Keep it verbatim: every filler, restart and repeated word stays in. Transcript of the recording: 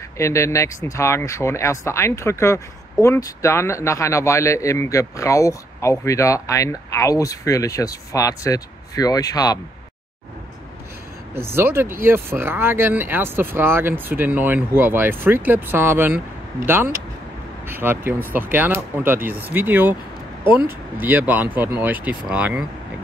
In den nächsten Tagen schon erste Eindrücke und dann nach einer Weile im Gebrauch auch wieder ein ausführliches Fazit für euch haben. Solltet ihr Fragen, erste Fragen zu den neuen Huawei FreeClips haben, dann schreibt ihr uns doch gerne unter dieses Video und wir beantworten euch die Fragen.